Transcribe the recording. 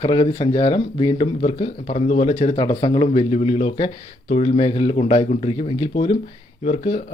വക്രഗതി സഞ്ചാരം വീണ്ടും ഇവർക്ക് പറഞ്ഞതുപോലെ ചെറിയ തടസ്സങ്ങളും വെല്ലുവിളികളും ഒക്കെ തൊഴിൽ മേഖലയിൽ ഉണ്ടായിക്കൊണ്ടിരിക്കും. എങ്കിൽ പോലും ഇവർക്ക്